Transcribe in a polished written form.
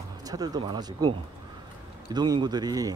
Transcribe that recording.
차들도 많아지고 유동인구들이.